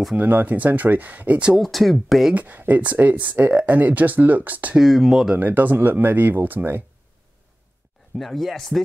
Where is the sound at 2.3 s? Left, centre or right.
Right.